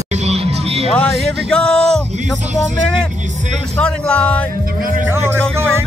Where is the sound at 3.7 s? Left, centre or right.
Centre.